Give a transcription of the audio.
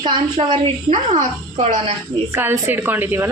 Cornflour ಹಿಟ್ಟನ್ನ ಹಾಕೊಳ್ಳೋಣ. ಕಲ್ಸಿಟ್ಕೊಂಡಿದ್ದೀವಲ್ಲ.